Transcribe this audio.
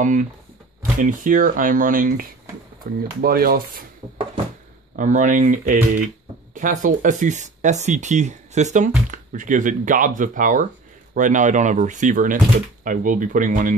In here I'm running, if I can get the body off, I'm running a Kastle SCT system, which gives it gobs of power. Right now I don't have a receiver in it, but I will be putting one in.